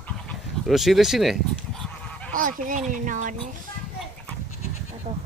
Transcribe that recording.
Ρωσίδες είναι; Όχι, δεν είναι ώρες.